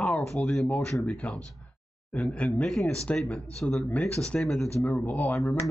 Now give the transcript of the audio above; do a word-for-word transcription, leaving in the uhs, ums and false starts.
Powerful the emotion becomes. And, and making a statement so that it makes a statement that's memorable. Oh, I remember.